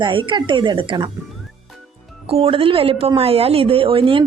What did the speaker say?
Cut ചെയ്തെടുക്കണം. കൂടുതൽ വലിപ്പമായാൽ ഇത് ഒനിയൻ.